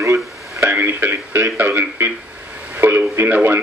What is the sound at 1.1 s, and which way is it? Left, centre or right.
Speech, right.